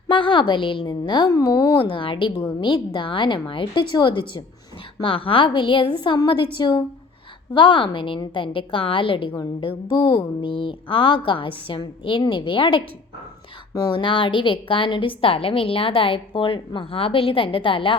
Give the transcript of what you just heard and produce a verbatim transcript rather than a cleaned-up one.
മഹാബലിയിൽ നിന്ന് മൂന്ന് അടി ഭൂമി ദാനമായിട്ട് ചോദിച്ചു. മഹാബലി അത് സമ്മതിച്ചു. വാമനൻ തന്റെ കാലടി കൊണ്ട് ഭൂമി, ആകാശം എന്നിവയെ അടക്കി. മൂന്നാടി വെക്കാനൊരു സ്ഥലമില്ലാതായപ്പോൾ മഹാബലി തന്റെ തല.